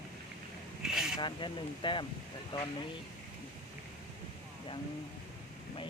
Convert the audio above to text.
ต้องการแค่1แต้ม แต่ตอนนี้ ยัง ไม่